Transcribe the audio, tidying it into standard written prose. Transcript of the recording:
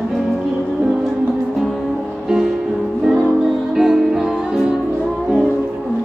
できるかな。あなたの名前を。